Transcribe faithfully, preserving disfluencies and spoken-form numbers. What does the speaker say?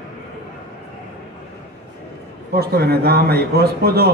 Poštovane dame i gospodo,